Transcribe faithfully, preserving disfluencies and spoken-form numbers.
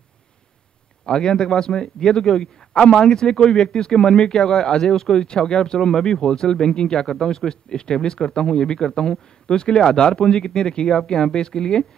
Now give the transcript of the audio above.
आगे यहाँ तक बात में ये तो क्या होगी। अब मान के चलिए कोई व्यक्ति उसके मन में क्या होगा, अजय उसको इच्छा हो गया चलो मैं भी होलसेल बैंकिंग क्या करता हूँ, इसको स्टेब्लिश करता हूँ, ये भी करता हूँ, तो इसके लिए आधार पूंजी कितनी रखी है आपके यहाँ पे, इसके लिए।